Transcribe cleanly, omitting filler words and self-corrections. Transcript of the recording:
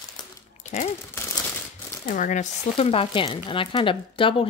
Okay, and we're gonna slip them back in. And I kind of double